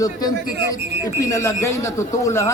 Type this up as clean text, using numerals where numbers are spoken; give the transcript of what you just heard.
Authenticate, ipinalagay na totoo lahat.